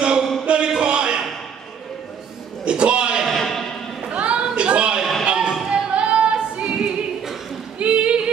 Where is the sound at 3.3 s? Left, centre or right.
Centre.